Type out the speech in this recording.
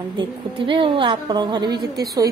ଦେଖୁଥିବେ। ଆଉ ଆପଣଙ୍କ ଘରେ ବି ଯେତେ ଶୋଇ।